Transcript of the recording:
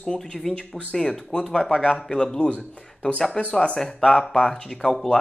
Desconto de 20%, quanto vai pagar pela blusa? Então, se a pessoa acertar a parte de calcular